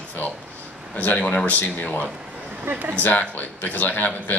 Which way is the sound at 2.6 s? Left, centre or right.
Right.